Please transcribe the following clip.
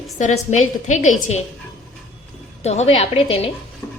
સરસ મેલ્ટ થઈ ગઈ છે. તો હવે આપણે તેને